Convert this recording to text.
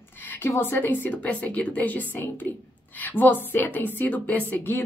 Que você tem sido perseguido desde sempre. Você tem sido perseguido.